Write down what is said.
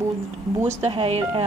boost the hair.